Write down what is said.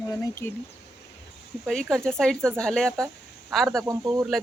नाही केली. पण इकडच्या साईडचं झालंय आता, अर्धा पंप उरलाय.